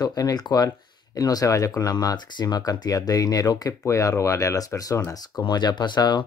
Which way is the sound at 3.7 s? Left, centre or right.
Left.